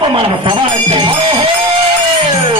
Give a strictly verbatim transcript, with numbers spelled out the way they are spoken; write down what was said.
మన సభ.